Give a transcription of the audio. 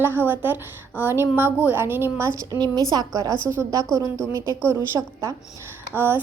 हवं तर निम्मा गूळ आणि निम्मी साखर असं सुद्धा करून तुम्ही ते करू शकता.